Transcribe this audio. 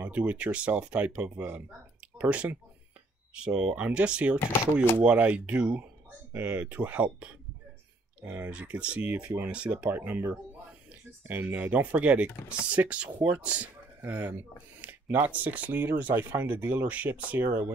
Do-it-yourself type of person. So I'm just here to show you what I do to help. As you can see, if you want to see the part number. And don't forget, it's 6 quarts, not 6 liters. I find the dealerships here.